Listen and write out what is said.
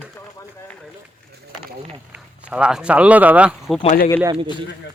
चला, चाललो दादा. खूप मजा केली आम्ही तशी.